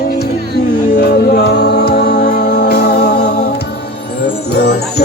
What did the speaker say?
เพื่อรอ เธอโปรด